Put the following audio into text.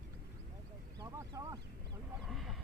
शाबाश शाबाश।